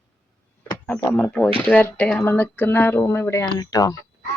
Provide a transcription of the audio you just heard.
അപ്പോൾ നമ്മൾ പോയിട്ട് വരട്ടെ. നമ്മൾ നിൽക്കുന്ന റൂം ഇവിടെയാണ് കേട്ടോ.